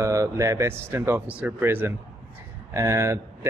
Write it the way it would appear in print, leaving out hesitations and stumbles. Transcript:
lab assistant officer present.